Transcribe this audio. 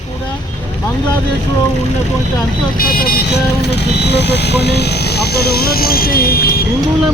కూడా బంగ్లాదేశ్లో ఉన్నటువంటి అంతర్గత విషయాలను దృష్టిలో పెట్టుకొని అక్కడ ఉన్నటువంటి హిందువుల.